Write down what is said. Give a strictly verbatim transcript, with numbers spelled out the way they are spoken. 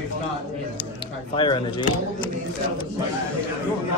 Fire Energy.